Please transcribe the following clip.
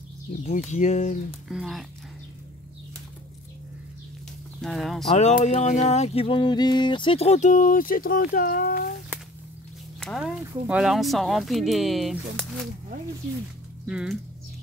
Le beau tilleul. Ouais. Voilà, Alors il y en a qui vont nous dire c'est trop tôt, c'est trop tard. Hein, voilà, on s'en remplit des.